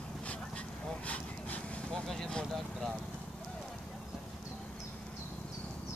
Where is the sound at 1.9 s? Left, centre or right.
Centre.